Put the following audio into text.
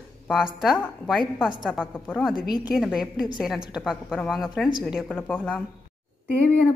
Pasta, white pasta பார்க்க போகிறோம். அது வீட்லேயே நம்ம எப்படி செய்யலாம்னு சொல்லிட்டு பார்க்க போகிறோம். வாங்க ஃப்ரெண்ட்ஸ், வீடியோக்குள்ளே போகலாம். தேவையான